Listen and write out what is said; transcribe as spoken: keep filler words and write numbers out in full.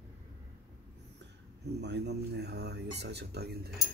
많이 남네. 아, 이거 사이즈가 딱인데.